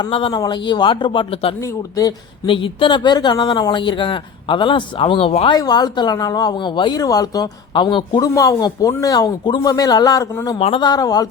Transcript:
அன்னதானம் வழங்கி water bottle தண்ணி கொடுத்து இன்னைக்கு இத்தனை பேருக்கு அன்னதானம் வழங்கியிருக்காங்க. அதெல்லாம் அவங்க வாய் வாழ்த்தலைனாலும் அவங்க வயிறு வாழ்த்தும். அவங்க குடும்பம், அவங்க பொண்ணு, அவங்க குடும்பமே நல்லா இருக்கணும்னு மனதார வாழ்த்து.